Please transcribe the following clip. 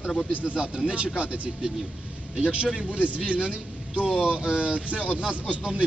Або післязавтра, не чекати цих 5 днів. Якщо він буде звільнений, то це одна з основних.